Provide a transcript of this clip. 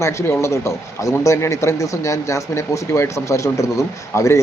Actually ഉള്ളത് കേട്ടോ. അതുകൊണ്ട് തന്നെയാണ് ഇത്രയും ദിവസം ഞാൻ ജാസ്മിനെ പോസിറ്റീവായിട്ട് സംസാരിച്ചുകൊണ്ടിരുന്നതും അവരെ.